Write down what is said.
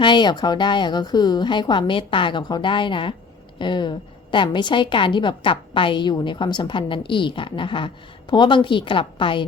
ให้กับเขาได้อะก็คือให้ความเมตตากับเขาได้นะ เออ แต่ไม่ใช่การที่แบบกลับไปอยู่ในความสัมพันธ์นั้นอีกอะนะคะ เพราะว่าบางทีกลับไป